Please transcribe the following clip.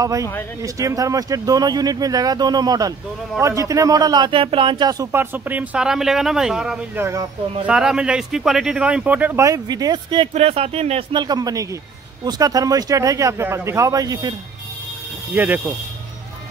भाई steam thermostat दोनों unit मिल जाएगा, दोनों मॉडल। और जितने मॉडल आते हैं प्लांचा, सुपर, सुप्रीम, सारा मिलेगा ना भाई? सारा मिल जाएगा आपको हमारे। सारा मिल जाएगा। इसकी क्वालिटी दिखाओ, इंपोर्टेड भाई, विदेश की एक प्रेस आती है नेशनल कंपनी की, उसका थर्मोस्टेट है क्या आपके पास? दिखाओ भाई जी फिर। ये देखो।